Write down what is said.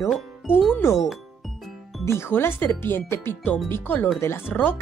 1, dijo la serpiente pitón bicolor de las rocas.